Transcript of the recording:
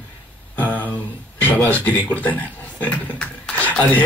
ಶಬಾಷ್ಗಿರಿ ಕೊಡ್ತೇನೆ. ಅದು.